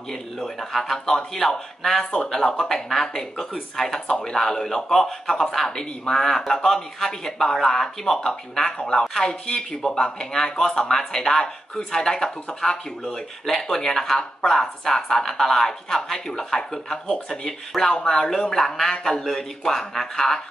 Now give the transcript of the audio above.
เย็นเลยนะคะ ทั้งตอนที่เราหน้าสดแล้วเราก็แต่งหน้าเต็มก็คือใช้ทั้ง 2 เวลาเลย แล้วก็ทำความสะอาดได้ดีมาก แล้วก็มีค่า pH balance ที่เหมาะกับผิวหน้าของเรา ใครที่ผิวบอบบางแพ้ง่ายก็สามารถใช้ได้ คือใช้ได้กับทุกสภาพผิวเลย และตัวนี้นะคะ ปราศจากสารอันตรายที่ทำให้ผิวระคายเคืองทั้ง 6 ชนิด เรามาเริ่มล้างหน้ากันเลยดีกว่านะคะ